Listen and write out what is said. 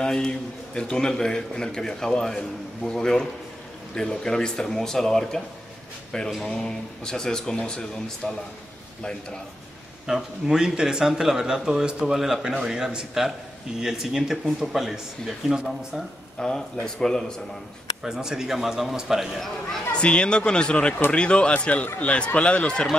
Hay el túnel en el que viajaba el burro de oro, de lo que era Vista Hermosa, la barca, pero no, o sea, se desconoce dónde está la entrada. No, muy interesante, la verdad, todo esto vale la pena venir a visitar. Y el siguiente punto, ¿cuál es? De aquí nos vamos a la Escuela de los Hermanos. Pues no se diga más, vámonos para allá. Siguiendo con nuestro recorrido hacia la Escuela de los Hermanos.